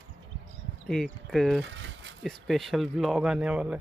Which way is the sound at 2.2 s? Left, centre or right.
Centre.